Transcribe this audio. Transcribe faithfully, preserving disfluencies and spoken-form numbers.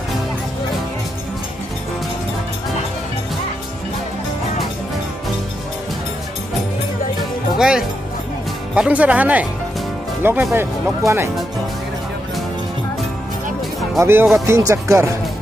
Okay, Patung से रहा नहीं, लग नहीं पाए, लग पोआ नहीं। अभी होगा तीन चक्कर।